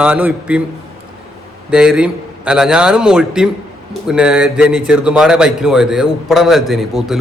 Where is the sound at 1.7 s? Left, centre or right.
Centre.